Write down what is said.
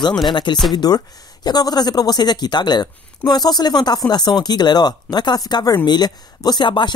Usando, né, naquele servidor. E agora eu vou trazer pra vocês aqui, tá, galera? Bom, é só você levantar a fundação aqui, galera, ó. Na hora que ela ficar vermelha, você abaixa.